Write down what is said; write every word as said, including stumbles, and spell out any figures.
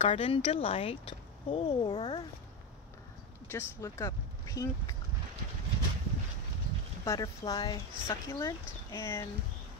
Garden Delight, or just look up pink butterfly succulent and